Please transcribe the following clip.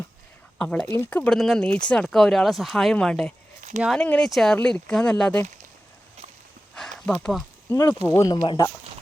അവളെ. എനിക്ക് ഇവിടെ നിന്ന് നീച്ച് നടക്കാൻ ഒരാളെ സഹായം വേണ്ടേ? ഞാനിങ്ങനെ ചെയറിലിരിക്കാന്നല്ലാതെ. ബാപ്പ, നിങ്ങൾ പോവൊന്നും വേണ്ട.